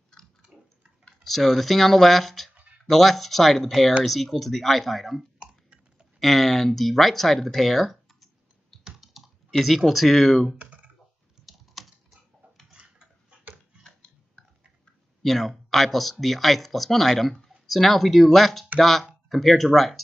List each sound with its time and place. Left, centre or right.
1.2 s speech: centre
5.4 s a sound: centre
6.1 s speech: centre
8.8 s computer keyboard: centre
10.6 s computer keyboard: right
11.3 s typing: centre
12.7 s a sound: right
15.2 s speech: centre